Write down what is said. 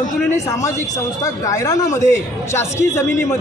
संतुलनी सामाजिक संस्था गायरानामध्ये शासकीय जमिनीमध्ये.